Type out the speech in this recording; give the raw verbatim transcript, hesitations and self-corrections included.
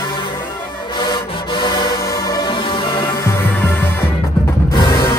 (no speech)